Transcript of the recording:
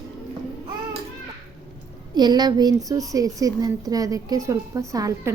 ಎಲ್ಲ ಬೀನ್ಸು ಸೇರಿಸಿದ ನಂತರ ಅದಕ್ಕೆ ಸ್ವಲ್ಪ ಸಾಲ್ಟನ್ನು.